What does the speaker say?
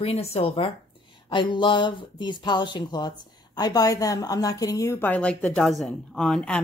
Silver. I love these polishing cloths. I buy them, I'm not kidding you, by like the dozen on Amazon.